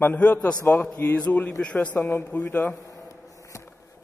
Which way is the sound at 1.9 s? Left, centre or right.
Left.